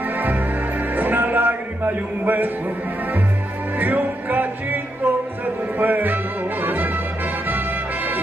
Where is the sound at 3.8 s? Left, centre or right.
Right.